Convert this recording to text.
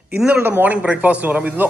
ഇന്ന് ഇവളുടെ morning breakfast എന്ന് പറയുമ്പോൾ ഇന്ന്.